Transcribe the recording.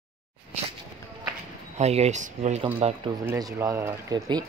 Hi guys, welcome back to village vlogger RKP.